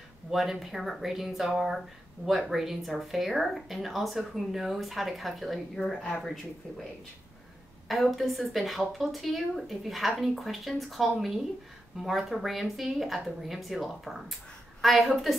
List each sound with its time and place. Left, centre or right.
0.3 s a woman's voice: centre
2.2 s speech: right
2.5 s a woman's voice: centre
5.8 s speech: centre
6.2 s a woman's voice: centre
7.9 s a woman's voice: centre